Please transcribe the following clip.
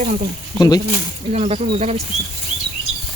কোন ভাই? আমার বাপের জায়গা বেচতেছে।